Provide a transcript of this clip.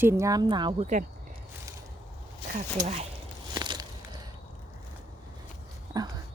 ชิ้นยามหนาวคือกัน คักหลาย เอา